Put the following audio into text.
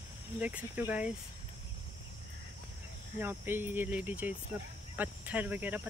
देख सकते हो गाइस, यहाँ पे ये ले लीजिए, इसमें पत्थर वगैरह।